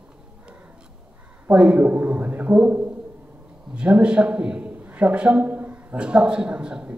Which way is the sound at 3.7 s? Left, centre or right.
Centre.